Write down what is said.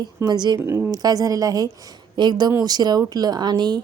म्हणजे काय झालेलं आहे, एकदम उशिरा उठलं आणि.